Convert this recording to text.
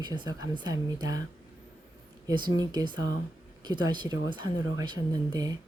주셔서 감사합니다. 예수님께서 기도하시려고 산으로 가셨는데